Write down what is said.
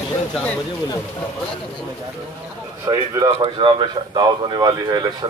4 बजे बोले। शहीद villa function hall में दावत होने वाली है। इलेक्शन।